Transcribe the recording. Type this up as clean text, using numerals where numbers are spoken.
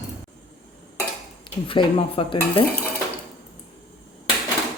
Flame ഓഫാക്കുന്നുണ്ട്.